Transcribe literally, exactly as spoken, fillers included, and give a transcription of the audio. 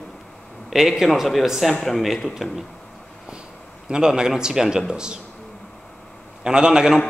E che non lo sapevo, è sempre a me, è tutto a me. Una donna che non si piange addosso. È una donna che non